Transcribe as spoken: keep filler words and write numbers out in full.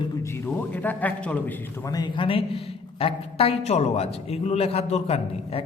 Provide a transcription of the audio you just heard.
To zero. এটা এক চল বিশিষ্ট, মানে এখানে একটাই চল আছে, এগুলো লেখার দরকার নেই। এক।